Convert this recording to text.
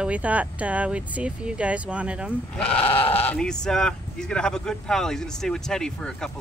We thought we'd see if you guys wanted him. And he's gonna have a good pal. He's gonna stay with Teddy for a couple.